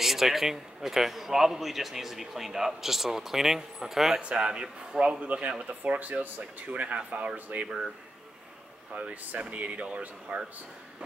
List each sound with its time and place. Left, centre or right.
0.0 s speech: centre
4.2 s speech: right
6.7 s speech: right
8.9 s speech: right